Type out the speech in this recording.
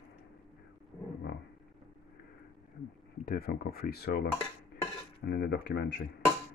Well, did a film called Free Solo, and in the documentary.